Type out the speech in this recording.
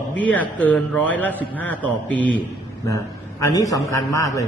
เบี้ยเกินร้อยละ15ต่อปีนะอันนี้สำคัญมากเลย